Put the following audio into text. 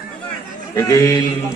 Again.